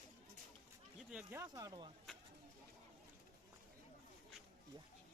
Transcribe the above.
इथे एक घ्या असा आडवा. या.